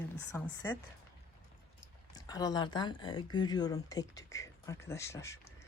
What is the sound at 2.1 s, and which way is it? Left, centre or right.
Speech, centre.